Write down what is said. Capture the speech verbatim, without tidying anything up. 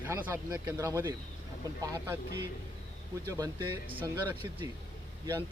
ध्यान साधना केंद्रामध्ये आपण पाहतात की पूज्य भंते संघरक्षितजी.